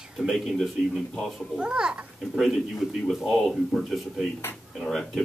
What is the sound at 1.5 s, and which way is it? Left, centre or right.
Speech, centre.